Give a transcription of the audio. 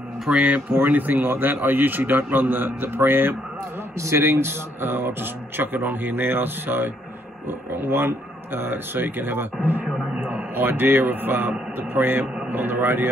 Preamp or anything like that. I usually don't run the preamp settings. I'll just chuck it on here now. So wrong one, so you can have an idea of the preamp on the radio.